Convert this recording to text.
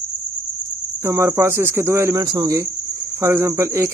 हमारे पास इसके दो एलिमेंट्स होंगे। फॉर एग्जांपल एक।